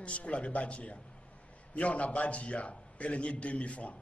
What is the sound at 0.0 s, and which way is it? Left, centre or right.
A man's voice, left.